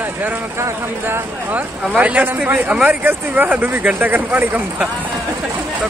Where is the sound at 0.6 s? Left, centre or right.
Right.